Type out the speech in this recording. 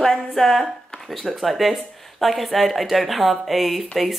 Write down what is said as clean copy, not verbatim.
Cleanser, which looks like this. Like I said, I don't have a face